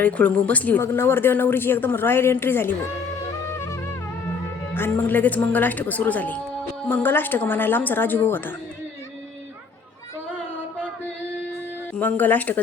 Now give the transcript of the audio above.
खोळंबून बसली. मग नवरदेव नवरीची एकदम रॉयल एंट्री झाली हो. आणि मग लगेच मंगलाष्टक सुरू झाले. मंगलाष्टक म्हणायला आमचा राजूभाऊ होता. मंगलाष्टक.